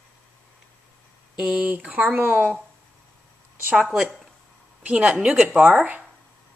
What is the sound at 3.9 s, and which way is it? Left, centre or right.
Speech, centre.